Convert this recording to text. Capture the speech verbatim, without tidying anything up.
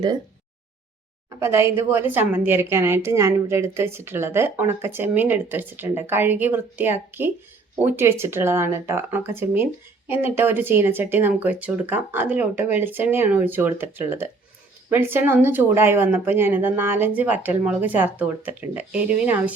അപ്പോൾ അതാ ഇതുപോലെ ചമ്മന്തി അരയ്ക്കാനായിട്ട് ഞാനിവിടെ എടുത്ത് വെച്ചിട്ടുള്ളത് ഉണക്കച്ചെമ്മീൻ എടുത്ത് വെച്ചിട്ടുണ്ട്. കഴുകി വൃത്തിയാക്കി ഊറ്റി വെച്ചിട്ടുള്ളതാണ് കേട്ടോ ഉണക്കച്ചെമ്മീൻ. എന്നിട്ട് ഒരു ചീനച്ചട്ടി നമുക്ക് വെച്ച് കൊടുക്കാം. അതിലോട്ട് വെളിച്ചെണ്ണയാണ് ഒഴിച്ചു കൊടുത്തിട്ടുള്ളത്. വെളിച്ചെണ്ണ ഒന്ന് ചൂടായി വന്നപ്പോൾ ഞാനിത് നാലഞ്ച് വറ്റൽമുളക് ചേർത്ത് കൊടുത്തിട്ടുണ്ട്. എരിവിന്.